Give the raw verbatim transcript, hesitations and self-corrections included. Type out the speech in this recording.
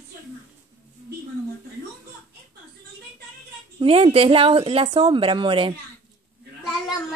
Vivono molto a lungo e possono diventare grandi. Niente, es la, la sombra, amore. La.